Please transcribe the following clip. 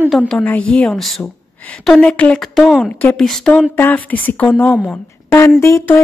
Των Αγίων σου, των εκλεκτών και πιστών ταύτης οικονόμων, παντί το.